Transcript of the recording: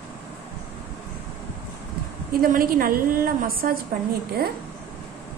இந்த மணிக்கு நல்லா மசாஜ் பண்ணிவிட்டு.